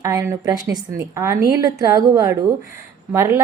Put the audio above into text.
ఆయనను ప్రశ్నిస్తుంది. ఆ నీళ్లు త్రాగువాడు మరలా.